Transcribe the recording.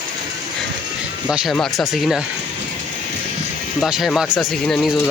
বাসায় মাস্ক আছে কিনা, বাসায় মাস্ক আছে কিনা নিজেও।